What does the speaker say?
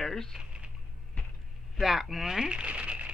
There's that one.